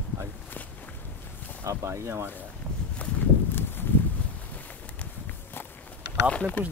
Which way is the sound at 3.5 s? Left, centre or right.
Left.